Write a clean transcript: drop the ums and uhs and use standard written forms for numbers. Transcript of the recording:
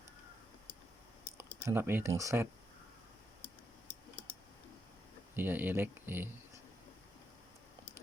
ให้รับ A ถึง Z D A เล็ก A.